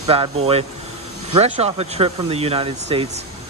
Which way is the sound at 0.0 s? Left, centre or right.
Centre.